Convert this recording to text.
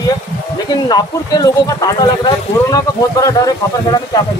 है, लेकिन नागपुर के लोगों का तांता लग रहा है। कोरोना का बहुत बड़ा डर है खापरखेड़ा में, क्या कहेंगे?